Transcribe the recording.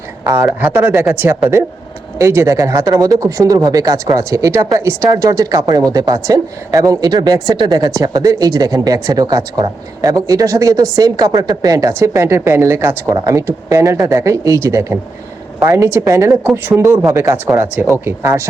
আর হাতাটা দেখাচ্ছি আপনাদের, এই যে দেখেন হাতার মধ্যে খুব সুন্দরভাবে কাজ করা আছে। এটা আপনার স্টার জর্জেট কাপড়ের মধ্যে পাচ্ছেন। এবং এটার ব্যাক সাইডটা দেখাচ্ছি আপনাদের, এই যে দেখেন ব্যাক সাইডেও কাজ করা। এবং এটার সাথে কিন্তু সেম কাপড় একটা প্যান্ট আছে, প্যান্টের প্যানেলে কাজ করা। আমি একটু প্যানেলটা দেখাই, এই যে দেখেন পায়ের নিচে প্যানেলে খুব সুন্দরভাবে কাজ করা আছে। ওকে, আর